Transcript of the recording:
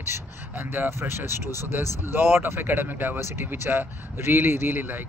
And there are freshers too. So there's a lot of academic diversity, which I really, really like.